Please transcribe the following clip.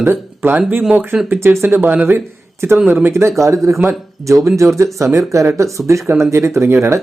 Plan B motion പിക്ചേഴ്സിന്റെ ബാനറിൽ ചിത്രം നിർമ്മിക്കുന്ന ഖാലിദ് റഹ്മാൻ, ജോബിൻ ജോർജ്, സമീർ കാരാട്ട്, സുധീഷ് കണ്ണഞ്ചേരി തുടങ്ങിയവരാണ്.